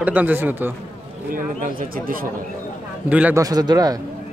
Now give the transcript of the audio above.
ওটার দাম চাইছেন কত? দাম চাচ্ছি 200 টাকা। 2,10,000 জোড়া।